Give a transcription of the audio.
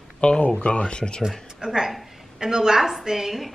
Oh gosh, that's right. Okay, and the last thing